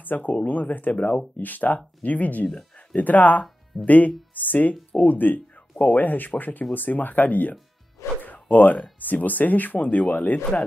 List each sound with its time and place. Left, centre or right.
0.0 s speech: left
8.2 s a sound: left
9.0 s speech: left